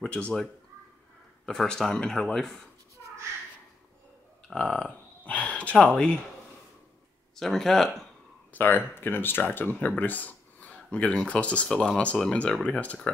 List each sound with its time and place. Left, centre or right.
0.0 s speech: centre
4.5 s speech: centre
7.3 s speech: centre
8.5 s speech: left